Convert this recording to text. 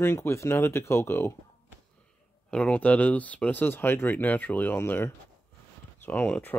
Drink with nata decoco. I don't know what that is, but it says hydrate naturally on there. So I want to try.